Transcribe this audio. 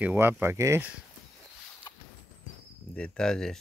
Qué guapa que es. Detalles.